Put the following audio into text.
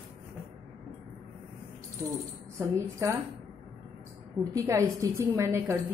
तो समीज का कुर्ती का स्टिचिंग मैंने कर दी।